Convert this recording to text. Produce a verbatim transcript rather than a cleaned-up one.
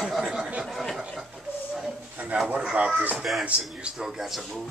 And now what about this dancing? You still got some moves?